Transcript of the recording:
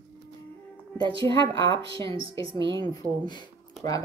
That you have options is meaningful.